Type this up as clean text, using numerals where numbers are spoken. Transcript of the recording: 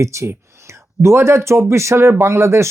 দিচ্ছি। 2024 সালের বাংলাদেশ।